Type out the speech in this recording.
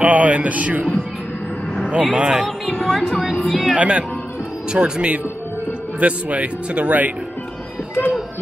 Oh, in the chute. Oh my. You told me more towards you. I meant towards me this way, to the right.